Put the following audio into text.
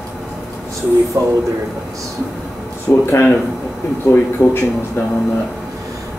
So we followed their advice. So what kind of employee coaching was done on that?